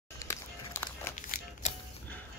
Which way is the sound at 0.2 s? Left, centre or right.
Centre.